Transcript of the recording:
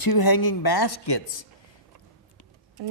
Two hanging baskets.